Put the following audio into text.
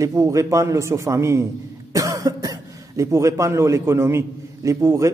Li pou repann lor so fami, li pou repann lor lekonomi, li pou